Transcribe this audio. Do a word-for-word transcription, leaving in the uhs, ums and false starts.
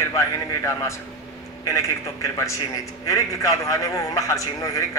Baahini ميدا ماسو إنك توكل برشيميت هريق كادو هاني وهو محل شنو هريق.